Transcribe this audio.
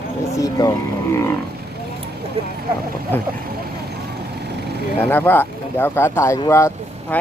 มีสี่ตัว ครับผม นะพ่อเดี๋ยวขอถ่ายวัว